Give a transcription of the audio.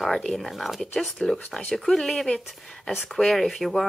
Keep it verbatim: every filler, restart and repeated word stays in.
Card in and out. It just looks nice. You could leave it a square if you want.